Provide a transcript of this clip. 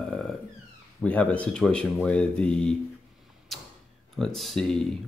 We have a situation where the, let's see,